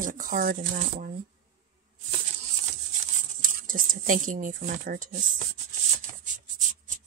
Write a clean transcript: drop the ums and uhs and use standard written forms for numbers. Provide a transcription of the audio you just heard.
There's a card in that one. Just thanking me for my purchase.